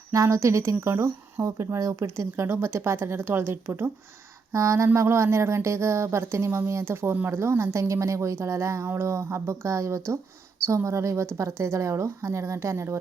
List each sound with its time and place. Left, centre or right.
0.1 s speech: right
2.3 s a woman's voice: right
4.5 s a woman's voice: right